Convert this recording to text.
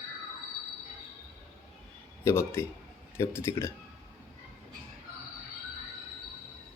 हे बघ ते, ते बघ ते तिकडं.